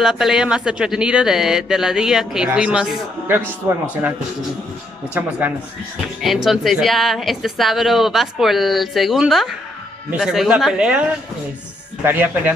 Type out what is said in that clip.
La pelea más entretenida de la día que fuimos. Sí. Creo que sí estuvo emocionante, sí. Le echamos ganas. Entonces ya este sábado vas por la segunda. Mi segunda pelea, estaría peleando.